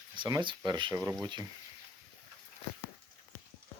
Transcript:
Самець вперше в роботі.